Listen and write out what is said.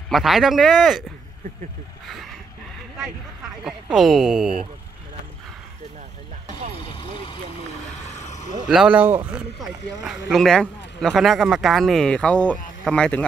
มาถ่ายทางนี้ โอ้ แล้ว ลุงแดงแล้วคณะกรรมการนี่เขาทำไมถึง